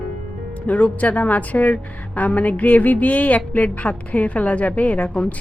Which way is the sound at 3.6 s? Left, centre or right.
Left.